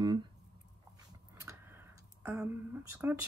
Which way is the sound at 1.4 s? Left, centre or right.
Centre.